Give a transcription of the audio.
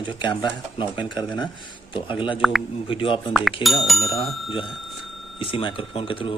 जो कैमरा है अपना ओपन कर देना। तो अगला जो वीडियो आप लोग देखिएगा वो मेरा जो है इसी माइक्रोफोन के थ्रू।